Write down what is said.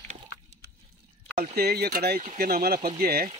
डालते ये कढ़ाई चिकन हमारा पक गया है।